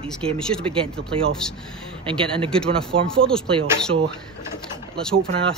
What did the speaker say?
Game. It's just about getting to the playoffs and getting in a good run of form for those playoffs. So let's hope for another.